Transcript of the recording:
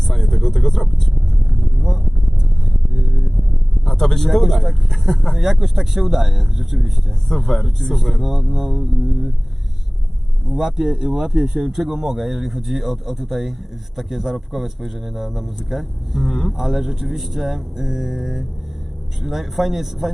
W stanie tego zrobić. No, A tobie się to udaje. Tak, no, jakoś tak się udaje, rzeczywiście. Super, rzeczywiście, super. No, łapię się czego mogę, jeżeli chodzi o tutaj takie zarobkowe spojrzenie na muzykę, ale rzeczywiście przynajmniej fajnie jest.